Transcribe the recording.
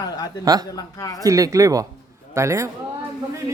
อาจจะ ฮะ เหลือแต่หลังคา ที่เหล็กเลยบ่ ตายแล้ว